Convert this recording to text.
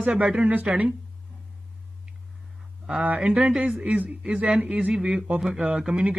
Us a better understanding. Internet is an easy way of communicating.